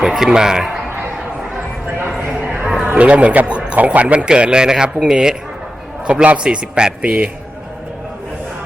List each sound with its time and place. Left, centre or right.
0.0 s speech: centre
2.3 s a sound: right
2.6 s speech: centre
6.1 s a man's voice: right